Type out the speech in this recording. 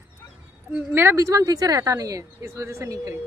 मेरा बीच में ठीक से रहता नहीं है, इस वजह से नहीं करी।